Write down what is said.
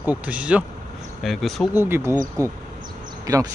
국 드시죠? 예, 그 소고기 무국이랑.